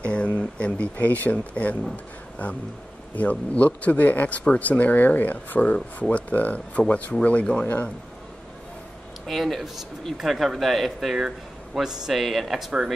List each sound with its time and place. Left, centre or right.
0.0 s a sound: left
0.9 s speech: left
9.3 s speech: centre